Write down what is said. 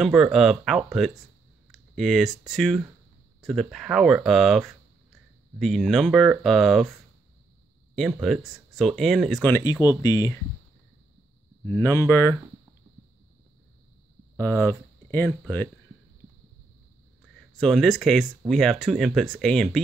Number of outputs is 2 to the power of the number of inputs. So n is going to equal the number of input. So in this case, we have two inputs, A and B.